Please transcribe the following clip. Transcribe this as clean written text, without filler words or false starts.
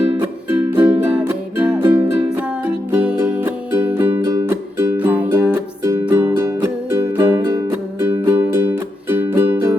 놀려대며 웃었네. 가엾은 저 루돌프.